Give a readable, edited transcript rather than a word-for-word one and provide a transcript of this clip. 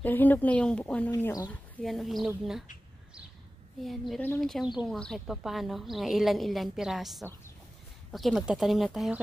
Pero hinog na yung ano niya, oh. Ayan, oh, hinog na. Ayan, meron naman siyang bunga kahit papaano. Mga ilan-ilan piraso. Okay, magtatanim na tayo.